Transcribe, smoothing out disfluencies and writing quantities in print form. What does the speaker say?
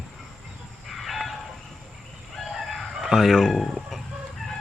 Ayaw.